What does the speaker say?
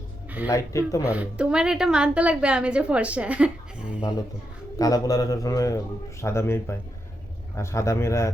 Light tight তো মারো। তোমার এটা মানতে লাগবে আমি যে ফর্সা। ভালো তো, কালা পোলারা সবসময় সাদা মেয়েই পায়, আর সাদা মেয়েরা।